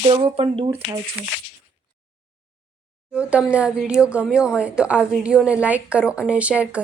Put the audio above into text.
પણ દૂર થાય છે. જો તમને આ વિડીયો ગમ્યો હોય તો આ વિડીયોને લાઇક કરો અને શેર કરો.